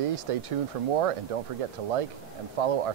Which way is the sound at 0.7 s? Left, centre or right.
Right.